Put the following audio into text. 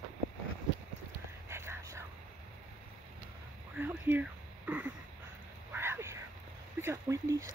Hey guys, so we're out here. We're out here. We got Wendy's.